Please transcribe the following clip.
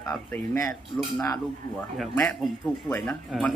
เอาตีแม่ลูบหน้าลูบหัว แม่ผมถูกหวยนะมัน